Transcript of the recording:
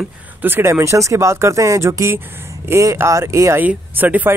तो इसके डायमेंशंस की बात करते हैं जो कि ARAI certified.